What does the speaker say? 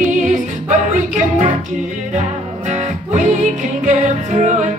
But we can work it out. We can get through it.